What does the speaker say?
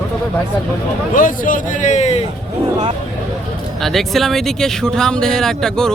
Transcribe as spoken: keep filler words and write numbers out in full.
দেখছিলাম এদিকে সুঠাম দেহের একটা গরু।